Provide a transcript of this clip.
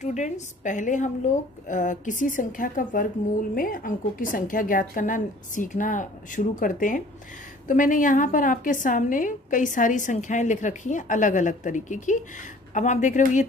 Students, पहले हम लोग किसी संख्या का वर्गमूल में अंकों की संख्या ज्ञात करना सीखना शुरू करते हैं। तो मैंने यहाँ पर आपके सामने कई सारी संख्याएं लिख रखी हैं अलग अलग तरीके की। अब आप देख रहे हो ये।